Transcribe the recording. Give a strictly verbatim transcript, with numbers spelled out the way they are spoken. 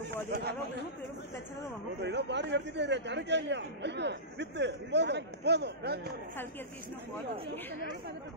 हल्की हल्की स्नोफॉल हो रही है।